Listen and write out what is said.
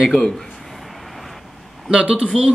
Ik ook. Nou, tot de volgende.